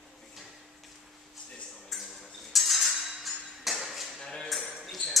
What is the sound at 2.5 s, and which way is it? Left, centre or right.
Cutlery, centre.